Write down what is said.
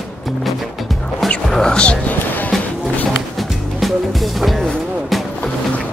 ببخشید.